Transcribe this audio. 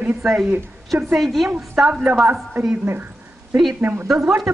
Ліцеї, щоб цей дім став для вас рідним. Дозвольте.